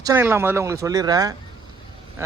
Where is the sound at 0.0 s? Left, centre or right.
Centre.